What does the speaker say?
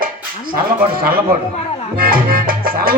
చల్లబడు చల్లబడు.